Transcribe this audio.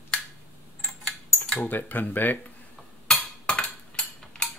To pull that pin back.